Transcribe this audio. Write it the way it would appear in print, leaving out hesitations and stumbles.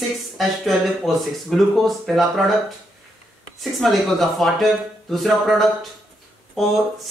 6H12O6 glucose पहला product, 6 molecules of water दूसरा product, और।